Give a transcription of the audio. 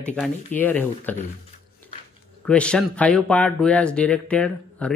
ठिकाणी एअर हे उत्तर येईल. क्वेश्चन 5 पहा. Do as directed.